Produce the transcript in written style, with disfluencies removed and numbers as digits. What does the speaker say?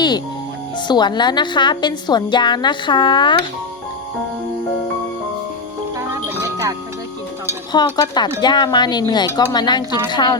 สวนแล้วนะคะ เป็นสวนยางนะคะ บรรยากาศเขาได้กินข้าวแบบ พ่อก็ตัดหญ้ามาเหนื่อยๆก็มานั่งกินข้าว